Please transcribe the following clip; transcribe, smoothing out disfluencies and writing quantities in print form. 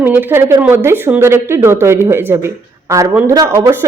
Minute খানেকের মধ্যেই সুন্দর একটি ডো তৈরি হয়ে যাবে। আর বন্ধুরা, অবশ্যই।